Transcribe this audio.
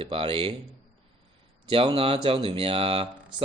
ဖြစ်ပါတယ်။ကျောင်းသားကျောင်းသူများ။